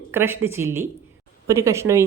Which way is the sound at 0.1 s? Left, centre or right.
Centre.